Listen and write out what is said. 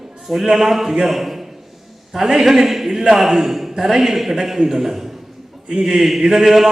சொல்லனா துயரம். தலைகளில் இல்லாது தரையில் கிடக்கின்றனர். இங்கே விதவிதமான.